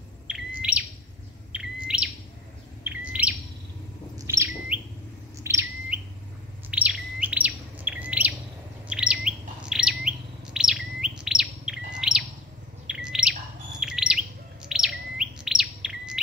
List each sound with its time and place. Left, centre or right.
0.3 s chirp: centre
2.8 s bird: centre
5.4 s chirp: centre
6.7 s bird: centre
8.8 s chirp: centre
12.8 s bird: centre
13.7 s chirp: centre